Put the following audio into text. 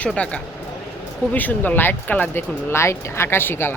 টাকা। খুবই সুন্দর লাইট কালার দেখুন, লাইট আকাশি কালার।